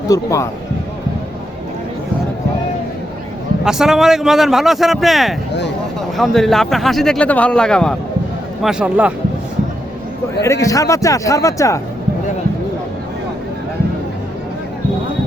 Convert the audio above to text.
দূর পার। আসসালামু আলাইকুম মাদান, ভালো আছেন আপনি? আলহামদুলিল্লাহ। আপনার হাসি দেখলে তো ভালো লাগে আমার, মাশাআল্লাহ। এটা কি ষাঁড় বাচ্চা? ষাঁড় বাচ্চা।